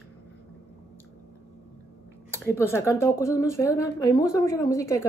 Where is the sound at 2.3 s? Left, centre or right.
Centre.